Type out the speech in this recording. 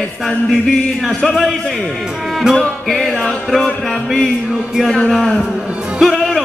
Tan divinas, ¿cómo dice? No queda otro camino que adorarlas. Duro, duro.